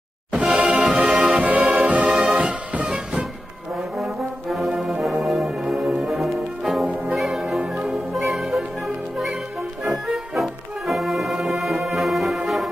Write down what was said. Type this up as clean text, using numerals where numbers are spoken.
(no speech)